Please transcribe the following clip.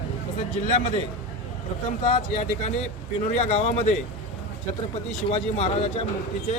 तसेच जिल्ह्यामध्ये प्रथमतःच या ठिकाणी पेनूर या गावामध्ये छत्रपती शिवाजी महाराजाच्या मूर्तीचे.